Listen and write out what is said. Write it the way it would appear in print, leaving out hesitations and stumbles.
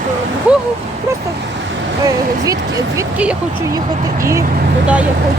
В Google просто звідки я хочу їхати і куди я хочу.